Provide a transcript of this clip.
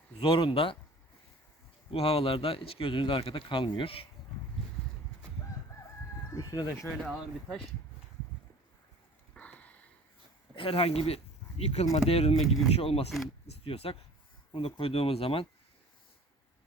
Zorunda. Bu havalarda hiç gözünüz arkada kalmıyor. Üstüne de şöyle ağır bir taş. Herhangi bir yıkılma, devrilme gibi bir şey olmasını istiyorsak bunu da koyduğumuz zaman.